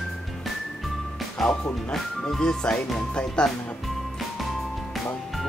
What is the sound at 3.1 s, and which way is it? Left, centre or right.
Speech, centre.